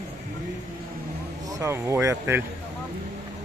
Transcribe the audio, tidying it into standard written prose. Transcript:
Савой отель.